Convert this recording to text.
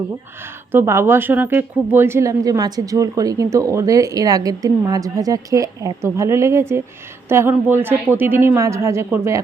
তো বাবু আর সোনাকে খুব বলছিলাম যে মাছের ঝোল করি, কিন্তু ওদের এর আগের দিন মাছ ভাজা খেয়ে এত ভালো লেগেছে, তো এখন বলছে প্রতিদিনই মাছ ভাজা করবে।